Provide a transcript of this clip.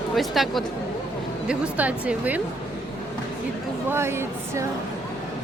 Ось так от дегустація вин відбувається.